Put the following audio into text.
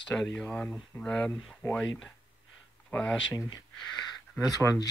Steady on, red, white, flashing. And this one's